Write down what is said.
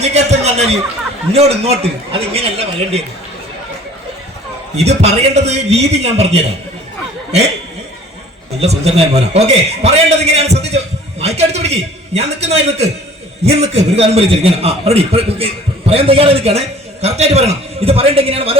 പറഞ്ഞാല് ഇങ്ങോട്ട് ഇങ്ങോട്ട്, അതിങ്ങനെയല്ല പറയേണ്ടത്. ഇത് പറയേണ്ടത് രീതി ഞാൻ പറഞ്ഞുതരാം. നല്ല സുന്ദരനായ മോനാ. ഓക്കെ, പറയേണ്ടത് ഇങ്ങനെയാണ്, ശ്രദ്ധിച്ചു. മൈക്കടുത്ത് പിടിക്ക്. ഞാൻ നിൽക്കുന്നതായി നിൽക്ക്, ഇങ്ങനെ നിൽക്ക്, ഒരു കാലം വലിച്ചു ഇങ്ങനെ. ആ റെഡി, പറയാൻ തയ്യാറായി നിൽക്കുകയാണ്. കറക്റ്റായിട്ട് പറയണം. ഇത് പറയേണ്ടത് എങ്ങനെയാണ്?